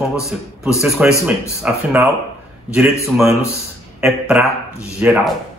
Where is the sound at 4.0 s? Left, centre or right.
Centre.